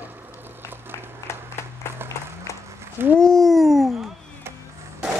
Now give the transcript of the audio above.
Woo!